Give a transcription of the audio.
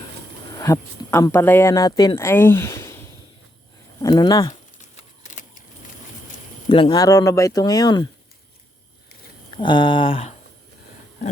Ampalaya natin ay ano na, ilang araw na ba ito ngayon?